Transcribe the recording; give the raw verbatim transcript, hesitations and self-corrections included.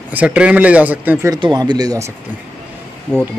अच्छा, ट्रेन में ले जा सकते हैं, फिर तो वहाँ भी ले जा सकते हैं। बहुत।